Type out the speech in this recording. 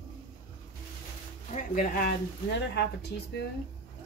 All right, I'm gonna add another half a teaspoon.